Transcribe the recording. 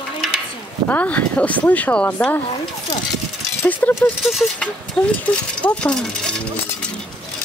А, услышала, да? Быстро, быстро, быстро. Опа.